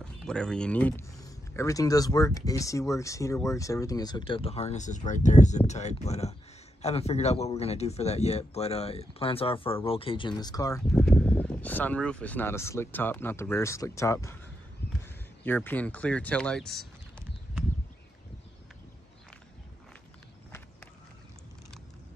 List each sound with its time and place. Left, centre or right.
0.0 s speech: centre
14.8 s a sound: left
15.4 s speech: centre